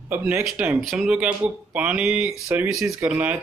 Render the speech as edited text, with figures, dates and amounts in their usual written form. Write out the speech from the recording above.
अब next time समझो कि आपको पानी सर्विसेज करना है।